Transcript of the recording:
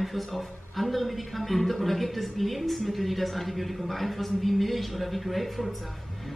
Einfluss auf andere Medikamente oder gibt es Lebensmittel, die das Antibiotikum beeinflussen, wie Milch oder wie Grapefruitsaft?